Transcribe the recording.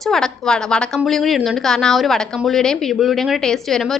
വടക്കംപുളിയും കൂടി ഇടുന്നുണ്ട്. കാരണം ആ ഒരു വടക്കംപുളിയുടെയും പിഴുപുളിയുടെയും കൂടി ടേസ്റ്റ് വരുമ്പോൾ.